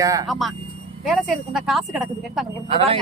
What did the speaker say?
ஆமா, வேலை செய்யறதுக்கு இந்த காசு கிடக்குது, எடுத்தாங்க.